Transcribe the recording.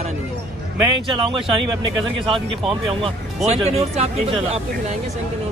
मैं इंशाल्लाह आऊंगा शानी, मैं अपने कज़न के साथ इनके फार्म पे आऊंगा बहुत जल्दी इंशाल्लाह। आपको खिलाएंगे।